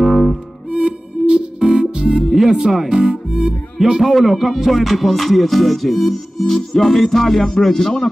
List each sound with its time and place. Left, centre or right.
0.0 s music: centre
0.7 s music: right
2.2 s music: centre
2.9 s music: right
4.0 s music: centre
7.4 s speech: centre